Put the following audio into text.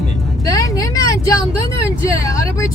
Ben hemen candan önce arabayı.